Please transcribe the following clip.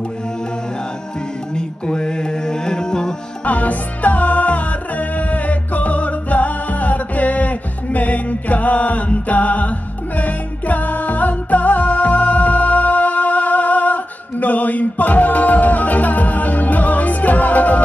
Huele a ti mi cuerpo hasta recordarte. Me encanta, me encanta. No importan los grados.